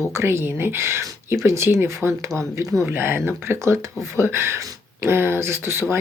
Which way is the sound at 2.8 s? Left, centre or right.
Right.